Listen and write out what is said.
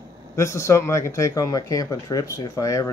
This is something I can take on my camping trips if I ever